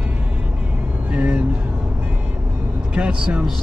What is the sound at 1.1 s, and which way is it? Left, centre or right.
Vehicle, right.